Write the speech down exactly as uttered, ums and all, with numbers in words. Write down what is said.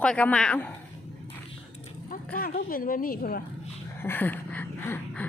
ข่อยก็มาเอา ข้างเขาเป็นแบบนี้เพิ่นว่า